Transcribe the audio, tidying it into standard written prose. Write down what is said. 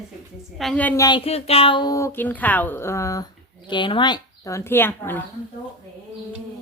ทางเฮือนใหญ่คือเก่ากินข้าวแกงหน่อไม้ตอนเที่ยงมื้อนี้ น้ำโต๊ะเลย